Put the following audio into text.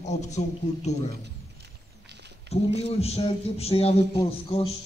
Obcą kulturę. Tłumiły wszelkie przejawy polskości.